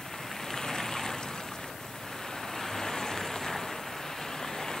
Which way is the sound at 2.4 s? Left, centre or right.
Centre.